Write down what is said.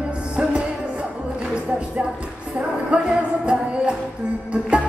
Сумею заблудюсь в дождях, страх в воде затая. Ты.